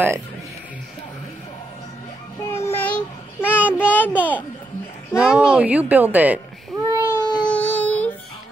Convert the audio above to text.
What? My baby. No, you build it.